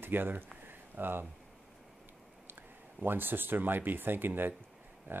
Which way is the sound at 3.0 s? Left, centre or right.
Right.